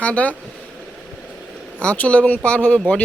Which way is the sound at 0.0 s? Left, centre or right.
Left.